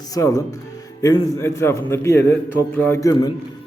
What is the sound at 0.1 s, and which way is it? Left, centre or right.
A man's voice, centre.